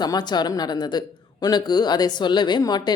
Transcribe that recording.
சமாச்சாரம் நடந்தது. உனக்கு அதை சொல்லவே மாட்டேன்.